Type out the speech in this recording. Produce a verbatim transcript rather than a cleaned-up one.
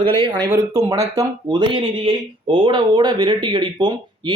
அனைவருக்கும் வணக்கம். உதயநிதியை ஓட ஓட விரட்டி அடிப்போம்.